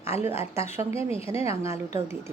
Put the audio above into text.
আলু, আর তার সঙ্গে আমি এখানে রাঙা আলুটাও দিয়ে দিলাম।